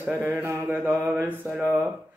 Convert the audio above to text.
ശരണാഗതാവത്സല.